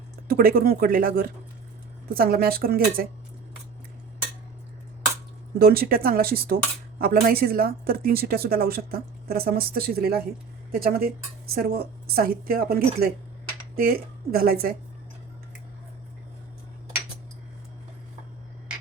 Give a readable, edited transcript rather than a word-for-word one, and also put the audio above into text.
तुकडे करून उकडलेला गर तो चांगला मॅश करून घ्यायचा आहे. 2 शिट्ट्यात चांगला शिजतो. आपला नाही शिजला तर 3 शिट्ट्यासुद्धा लावू शकता. तर असा मस्त शिजलेला आहे. त्याच्यामध्ये सर्व साहित्य आपण घेतलं आहे ते घालायचं आहे.